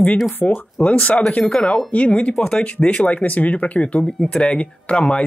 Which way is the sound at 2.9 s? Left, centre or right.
Left.